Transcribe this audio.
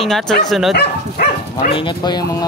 Ingat sa susunod. Mag-ingat po yung mga